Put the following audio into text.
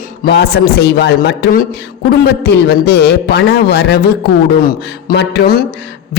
வாசம் செய்வாள். மற்றும் குடும்பத்தில் பண வரவு கூடும். மற்றும்.